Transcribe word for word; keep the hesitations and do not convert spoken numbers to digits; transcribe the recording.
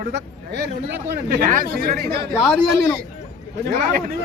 యాది నేను.